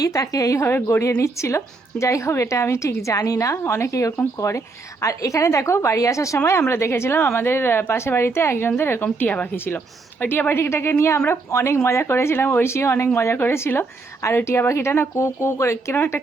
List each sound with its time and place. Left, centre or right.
0.0 s a woman's voice: left